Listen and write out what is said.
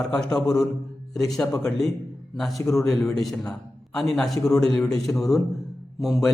द्वारका स्टॉपवरून रिक्षा पकडली Nashik road railway स्टेशनला आणि नाशिक रोड रेल्वे स्टेशनवरून मुंबई.